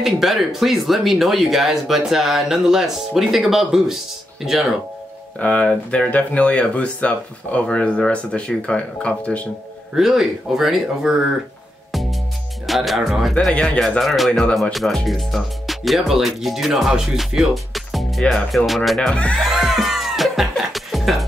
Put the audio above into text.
Anything better, please let me know, you guys. But nonetheless, what do you think about Boosts in general? They're definitely a boost up over the rest of the shoe competition. Really? Over, I don't know. Then again, guys, I don't really know that much about shoes, so. Yeah, but like, you do know how shoes feel. Yeah, I'm feeling one right now.